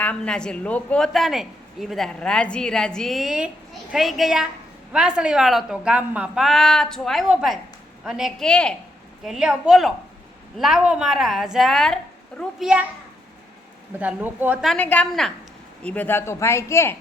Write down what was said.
ગામના જે લોકો હતા ને એ બધા રાજી રાજી થઈ ગયા. વાંસળીવાળો તો ગામમાં પાછો આવ્યો ભાઈ અને કે લ્યો બોલો, લાવો મારા 1000 રૂપિયા. બધા લોકો હતા ને ગામના, એ બધા તો ભાઈ કે.